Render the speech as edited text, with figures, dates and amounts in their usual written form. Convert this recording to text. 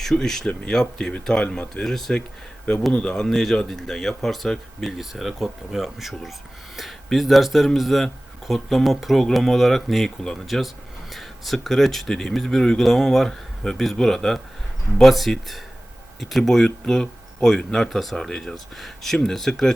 Şu işlemi yap diye bir talimat verirsek ve bunu da anlayacağı dilden yaparsak bilgisayara kodlama yapmış oluruz. Biz derslerimizde kodlama programı olarak neyi kullanacağız? Scratch dediğimiz bir uygulama var ve biz burada basit iki boyutlu oyunlar tasarlayacağız. Şimdi Scratch